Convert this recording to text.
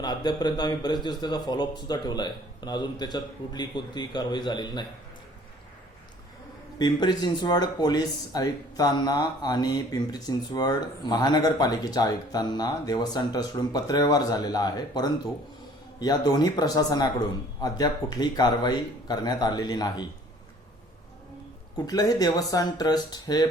पण अद्यापर्यंत आम्ही बरेच दिवस त्याचा फॉलोअपसुद्धा ठेवला आहे, पण अजून त्याच्यात कुठली कोणतीही कारवाई झालेली नाही. पिंपरी चिंचवड पोलीस आयुक्तांना आणि पिंपरी चिंचवड महानगरपालिकेच्या आयुक्तांना देवस्थान ट्रस्टकडून पत्रव्यवहार झालेला आहे, परंतु या दोन्ही प्रशासनाकडून अद्याप कुठलीही कारवाई करण्यात आलेली नाही. कुठलंही देवस्थान ट्रस्ट हे